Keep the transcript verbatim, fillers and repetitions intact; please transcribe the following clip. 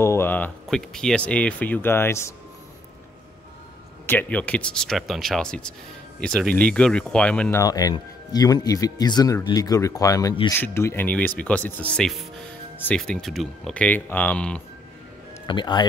Uh, quick P S A for you guys. Get your kids strapped on child seats. It's a legal requirement now, and even if it isn't a legal requirement, you should do it anyways because it's a safe, safe thing to do. Okay. Um, I mean, I